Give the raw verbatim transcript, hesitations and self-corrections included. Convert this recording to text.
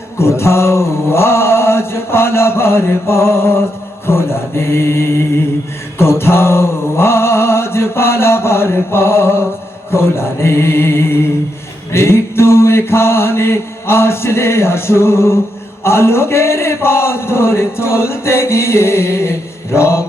কোথাও আজ পালাবার পথ খোলা নেই, কোথাও আজ পালাবার পথ খোলা নেই। মৃত্যু এখানে আসলে আসুক, আলোকের পথ ধরে চলতে গিয়ে। রক্ত।